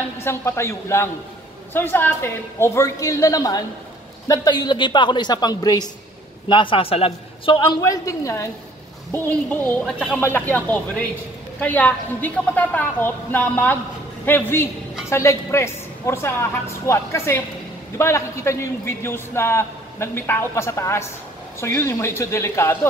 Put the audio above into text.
Isang patayo lang. So sa atin, overkill na naman, nagtayo, lagay pa ako ng isa pang brace na sasalag. So ang welding niyan, buong buo at saka malaki ang coverage. Kaya hindi ka matatakot na mag-heavy sa leg press or sa hack squat. Kasi, di ba nakikita nyo yung videos na nagmitao pa sa taas? So yun yung medyo delikado.